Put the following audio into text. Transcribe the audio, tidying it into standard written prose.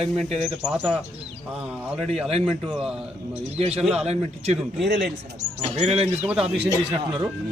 Alignment ఏదైతే పాత already alignment ఇరిగేషన్లో alignment ఇచ్చేది ఉంటుంది. వేరే లైన్ సార్. వేరే లైన్ తీసుకపోతే ఆబ్జెక్షన్ చేసినట్టున్నారు.